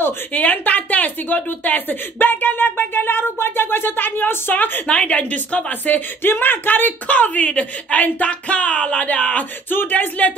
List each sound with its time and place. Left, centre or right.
0.3 s a woman's voice: left
4.8 s a woman's voice: left
9.7 s a woman's voice: left